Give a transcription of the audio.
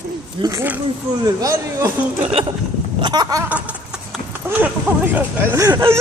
You from el barrio. Oh my God.